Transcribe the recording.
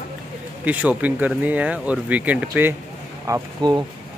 की शॉपिंग करनी है और वीकेंड पे आपको।